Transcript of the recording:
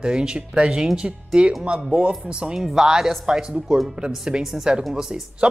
Pra gente ter uma boa função em várias partes do corpo, para ser bem sincero com vocês. Só